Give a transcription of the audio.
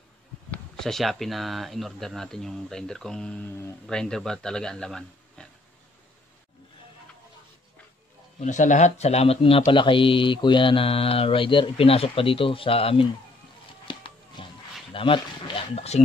Sa Shopee na in-order natin yung grinder, kung grinder ba talaga ang laman. Yan. Una sa lahat, salamat nga pala kay Kuya na rider, ipinasok pa dito sa amin. Yan. Salamat. Yan, unboxing.